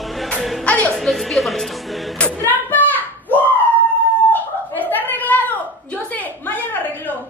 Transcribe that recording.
Adiós, los despido con esto. ¡Rampa! Está arreglado. Yo sé, Maya lo arregló.